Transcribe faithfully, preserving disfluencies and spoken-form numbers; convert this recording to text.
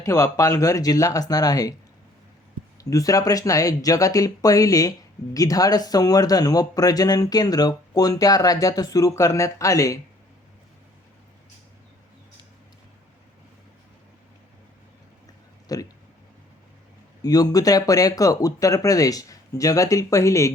ठेवा, पालघर जिल्हा असणार आहे. दुसरा प्रश्न आहे, जगातील पहिले गिधाड संवर्धन व प्रजनन केंद्र कोणत्या राज्यात सुरू करण्यात आले? तर योग्य उत्तर आहे पर्याय क, उत्तर प्रदेश. जगातील पहिले.